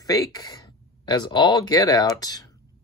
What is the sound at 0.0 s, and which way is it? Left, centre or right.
Speech, centre.